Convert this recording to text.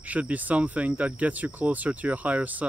should be something that gets you closer to your higher self.